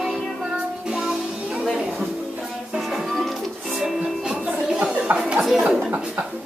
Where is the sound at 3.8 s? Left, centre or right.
Centre.